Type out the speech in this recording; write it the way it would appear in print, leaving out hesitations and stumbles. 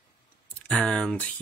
And